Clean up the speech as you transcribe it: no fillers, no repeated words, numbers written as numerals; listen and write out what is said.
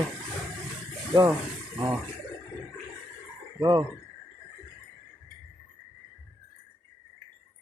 Go. Oh. Go.